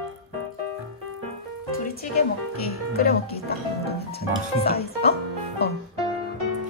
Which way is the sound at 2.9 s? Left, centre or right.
Left.